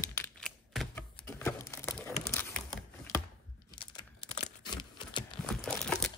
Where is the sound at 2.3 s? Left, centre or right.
Centre.